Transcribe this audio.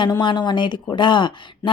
అనుమానం అనేది కూడా.